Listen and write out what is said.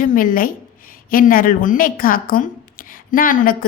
இல்லை. என் அருள் உன்னை காக்கும். நான் உனக்கு.